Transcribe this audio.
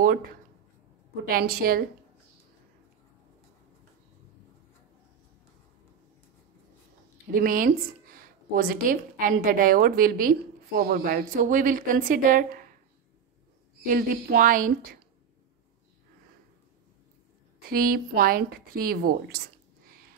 Potential remains positive and the diode will be forward biased. So we will consider till the point 3.3 volts.